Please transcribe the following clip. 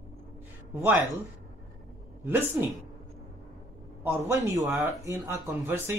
While listening or when you are in a conversation.